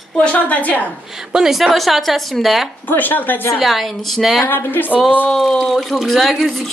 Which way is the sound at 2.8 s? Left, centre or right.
Left.